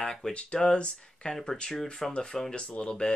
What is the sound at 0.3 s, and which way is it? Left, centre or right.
Speech, left.